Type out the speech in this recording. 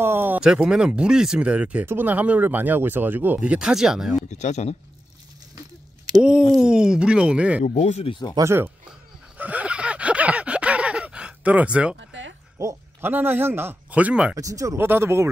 제가 보면은 물이 있습니다. 이렇게 수분을 함유를 많이 하고 있어가지고 이게 타지 않아요. 이렇게 짜잖아? 오, 물이 나오네. 이거 먹을 수도 있어. 마셔요. 떨어졌어요? 어때요? 바나나 향 나. 거짓말. 아, 진짜로. 나도 먹어볼래.